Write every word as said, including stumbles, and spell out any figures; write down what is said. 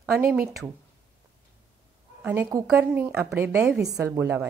અને મીઠું, અને કુકરની આપણે બે વિસલ બોલાવવાની.